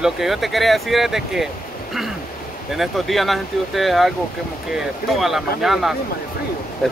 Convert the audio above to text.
Lo que yo te quería decir es de que en estos días no han sentido ustedes algo como que todas las mañanas. Clima de frío.